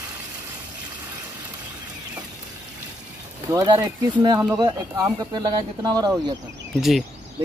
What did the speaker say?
2021 में हम लोग एक आम का पेड़ लगाए, इतना बड़ा हो गया था जी।